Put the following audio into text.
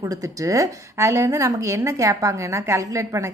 கொடுத்துட்டு அதுலேருந்து நமக்கு என்ன கேட்பாங்கன்னா கால்குலேட் பண்ண.